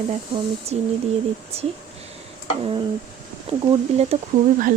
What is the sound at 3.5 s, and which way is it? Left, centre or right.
Speech, right.